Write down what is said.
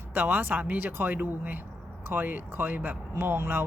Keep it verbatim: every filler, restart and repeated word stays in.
แต่ว่าสามีจะคอยดูไง คอยคอยแบบมองเรา